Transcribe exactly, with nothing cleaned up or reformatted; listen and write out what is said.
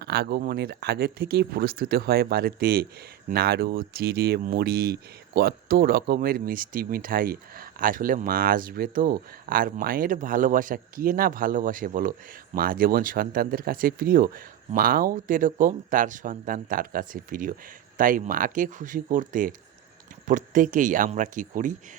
আগমনের আগে থেকেই প্রস্তুত হয় বাড়িতে নাড়ু, চিড়ে, মুড়ি, কত রকমের মিষ্টি মিঠাই। আসলে মা আসবে তো, আর মায়ের ভালোবাসা কে না ভালোবাসে বলো? মা যেমন সন্তানদের কাছে প্রিয়, মাও তেরকম তার সন্তান তার কাছে প্রিয়। তাই মাকে খুশি করতে প্রত্যেকেই আমরা কি করি?